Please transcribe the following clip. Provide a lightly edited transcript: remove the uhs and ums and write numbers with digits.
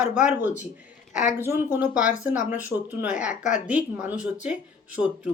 বারবার বলছি, একজন কোনো পার্সন আপনার শত্রু নয়, একাধিক মানুষ হচ্ছে শত্রু।